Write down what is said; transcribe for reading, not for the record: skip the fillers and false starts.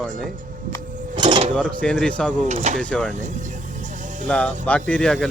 వాడిని. ఇదివరకు సేంద్రీయ సాగు చేసేవాడిని. ఇలా బాక్టీరియా.